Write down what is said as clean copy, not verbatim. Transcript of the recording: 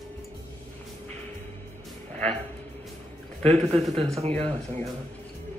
À, từ từ từ từ từ, sắp nghĩa rồi, sắp nghĩa rồi.